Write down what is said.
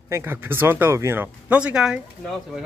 Vem cá, que o pessoal não tá ouvindo, não. Não cigarro, hein? Não, você vai.